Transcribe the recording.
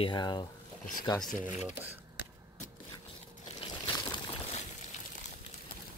How disgusting it looks.